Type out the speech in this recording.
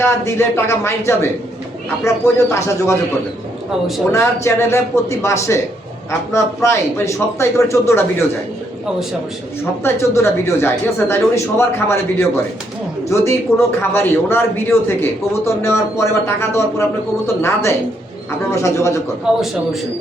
দিলে টাকা মাইর যাবে, আপনার প্রয়োজন তার সাথে যোগাযোগ করবেন। অবশ্যই। ওনার চ্যানেলে প্রতি মাসে আপনার প্রায় মানে সপ্তাহে তোমার 14টা ভিডিও যায়। অবশ্যই অবশ্যই। সপ্তাহে 14টা ভিডিও যায়, ঠিক আছে? তাহলে উনি সবার খামারে ভিডিও করে। যদি কোনো খামারি ওনার ভিডিও থেকে কবুতর নেওয়ার পরে বা টাকা দেওয়ার পরে আপনার কবুতর না দেয়, আপনার ওনার সাথে যোগাযোগ করবেন। অবশ্যই অবশ্যই।